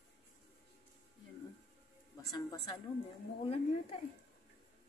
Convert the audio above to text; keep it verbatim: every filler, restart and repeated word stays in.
Yan oh. Basang-basa doon. May umuulan yata eh.